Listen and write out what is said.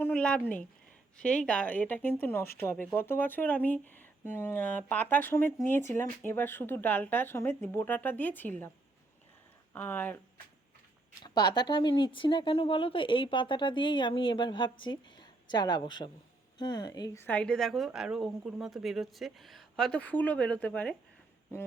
কোনো লাভ নেই, সেই এটা কিন্তু নষ্ট হবে। গত বছর আমি পাতা সমেত নিয়েছিলাম, এবার শুধু ডালটা সমেত বোটাটা দিয়ে ছিললাম। আর পাতাটা আমি নিচ্ছি না কেন বলো তো? এই পাতাটা দিয়েই আমি এবার ভাবছি চারা বসাবো। হ্যাঁ, এই সাইডে দেখো আরও অঙ্কুর মতো বেরোচ্ছে, হয়তো ফুলও বেরোতে পারে।